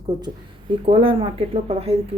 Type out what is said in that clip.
ఈ కోలార్ మార్కెట్లో 15.